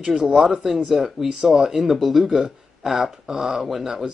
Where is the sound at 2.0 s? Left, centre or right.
Centre.